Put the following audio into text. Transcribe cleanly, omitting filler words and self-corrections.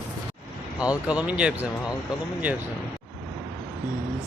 Halkalı mı Gebze mi? Halkalı mı Gebze mi?